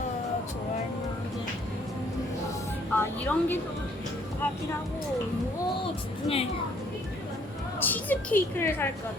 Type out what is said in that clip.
좋아할 만한 게, 아, 이런 게 좀 하긴 하고 이거 중에 치즈케이크를 살까?